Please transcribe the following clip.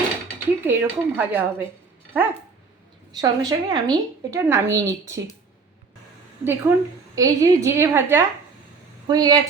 ঠিক এইরকম ভাজা হবে। হ্যাঁ, সঙ্গে সঙ্গে আমি এটা নামিয়ে নিচ্ছি। দেখুন, এই যে জিরে ভাজা হয়ে গেছে।